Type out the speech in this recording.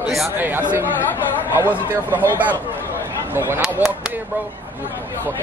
Hey, I seen you. I wasn't there for the whole battle, but when I walked in, bro, you was going fucking.